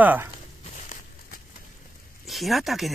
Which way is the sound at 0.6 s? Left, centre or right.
Left.